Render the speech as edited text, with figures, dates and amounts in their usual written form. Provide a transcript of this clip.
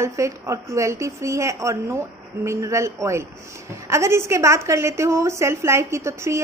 Sulphate और cruelty free है और no mineral oil. अगर इसके बात कर लेते हो सेल्फ लाइफ की तो 3